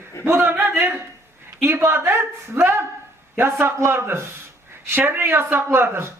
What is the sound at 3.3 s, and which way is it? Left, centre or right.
A man's voice, right.